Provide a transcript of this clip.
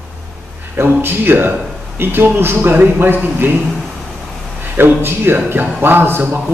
É o dia em que eu não julgarei mais ninguém. É o dia que a paz é uma